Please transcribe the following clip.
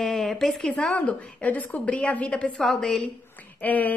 Pesquisando, eu descobri a vida pessoal dele.